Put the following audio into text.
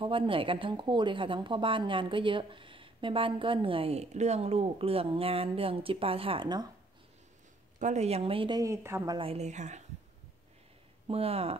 ราะว่าเหนื่อยกันทั้งคู่เลยค่ะ ทั้งพ่อบ้านงานก็เยอะ แม่บ้านก็เหนื่อยเรื่องลูกเรื่องงานเรื่องจิปาถะเนาะ ก็เลยยังไม่ได้ทำอะไรเลยค่ะ เมื่อ